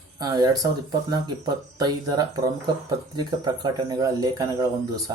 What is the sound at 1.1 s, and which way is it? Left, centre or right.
Speech, centre.